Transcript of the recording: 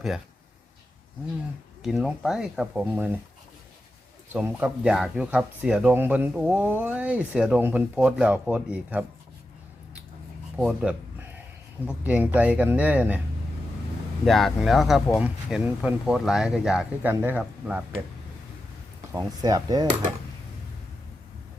เพีย กินลงไปครับผมมือนี่ สมกับอยากอยู่ครับ เสียดงเพิ่นโอ้ย เสียดงเพิ่นโพสต์แล้วโพสต์อีกครับ โพสต์แบบ บ่เกรงใจกันเด้เนี่ยอยากแล้วครับ ผมเห็นเพิ่นโพสต์หลายก็อยากคือกันเด้ครับลาบเป็ด ของแซ่บเด้ครับ